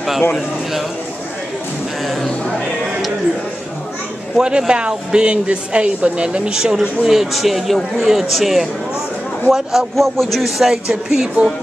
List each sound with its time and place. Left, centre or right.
4.4 s a man's voice: centre